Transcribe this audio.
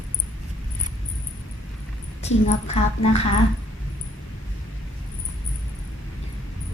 King of Cup นะคะ